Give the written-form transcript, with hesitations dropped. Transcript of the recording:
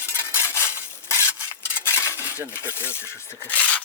Це не котел, це щось таке.